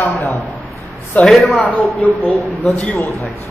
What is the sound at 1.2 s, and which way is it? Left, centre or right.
Speech, centre.